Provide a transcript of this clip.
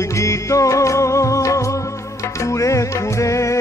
গীতৰ সুৰে সুৰে।